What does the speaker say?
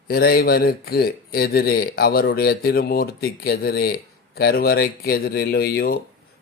இறைவனுக்கு எதிரே, அவருடைய திருமூர்த்திக்கு எதிரே, கருவறைக்கு எதிரிலேயோ.